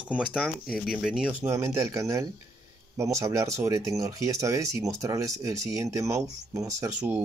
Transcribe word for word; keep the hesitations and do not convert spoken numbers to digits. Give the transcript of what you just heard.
¿Cómo están? Eh, bienvenidos nuevamente al canal. Vamos a hablar sobre tecnología esta vez y mostrarles el siguiente mouse. Vamos a hacer su